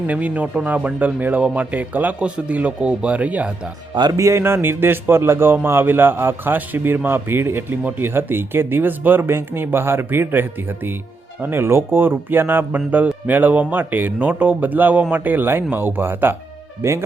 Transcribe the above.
નવી નોટોના બંડલ મેળવવા માટે કલાકો સુધી લોકો ઊભા રહ્યા હતા. આરબીઆઈના નિર્દેશ પર લગાવવામાં આવેલા આ ખાસ શિબિરમાં ભીડ એટલી મોટી હતી કે દિવસભર બેંકની બહાર ભીડ રહેતી હતી અને લોકો રૂપિયાના બંડલ મેળવવા માટે નોટો બદલાવવા માટે લાઇનમાં ઊભા હતા. બેંક.